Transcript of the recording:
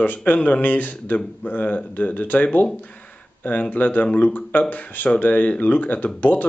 Underneath the table and let them look up, so they look at the bottom.